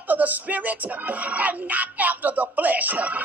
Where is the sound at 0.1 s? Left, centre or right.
Right.